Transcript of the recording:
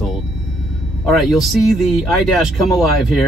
All right, you'll see the iDash come alive here.